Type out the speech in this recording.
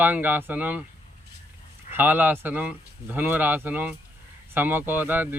Sarvangasana, హాలాసనం, ధనురాసనం, సమకోద.